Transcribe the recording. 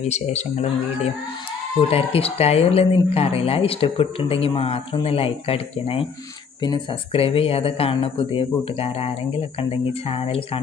വിശേഷങ്ങളും വീഡിയോ. കൂട്ടുകാർക്ക് ഇഷ്ടമായോ ഇല്ലെന്ന് എനിക്കറിയില്ല. ഇഷ്ടപ്പെട്ടിട്ടുണ്ടെങ്കിൽ മാത്രം ഒന്ന് ലൈക്ക് അടിക്കണേ. പിന്നെ സബ്സ്ക്രൈബ് ചെയ്യാതെ കാണുന്ന പുതിയ കൂട്ടുകാരാരെങ്കിലൊക്കെ ഉണ്ടെങ്കിൽ ചാനൽ.